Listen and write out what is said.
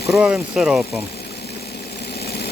Цукровим сиропом.